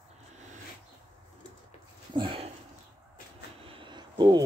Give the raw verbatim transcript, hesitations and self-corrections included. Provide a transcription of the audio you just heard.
Oh.